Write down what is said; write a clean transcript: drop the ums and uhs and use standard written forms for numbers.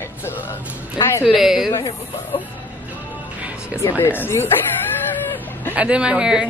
In 2 days. She gets on my nerves. I did my hair.